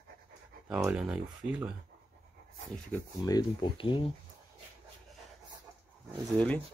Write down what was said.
Tá olhando aí o filho, ó. Ele fica com medo um pouquinho. Mas ele